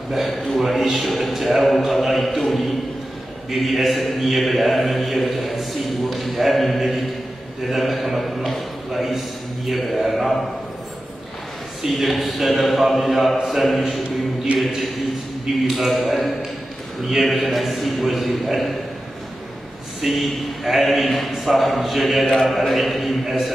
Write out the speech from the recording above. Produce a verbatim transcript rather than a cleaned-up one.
بحث رئيس شعبة التعاون القضائي الدولي برئاسة النيابة العامة نيابة عن السيد وكيل عام الملك لدى محكمة النقض رئيس النيابة العامة. السيدة الأستاذة الفاضلة سامية شكري مديرة التحديث بوزارة العدل نيابة عن السيد وزير العدل. السيد عامل صاحب الجلالة على إقليم آسا.